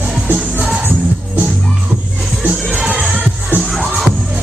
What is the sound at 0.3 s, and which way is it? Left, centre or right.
Music, right.